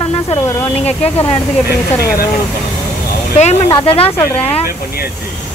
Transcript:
தான் சார் வரும். நீங்கள் கேட்குற நேரத்துக்கு எப்படிங்க சார் வரும் பேமெண்ட்? அதை தான் சொல்கிறேன். பண்ணியாச்சு.